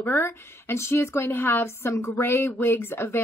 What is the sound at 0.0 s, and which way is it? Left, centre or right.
Speech, left.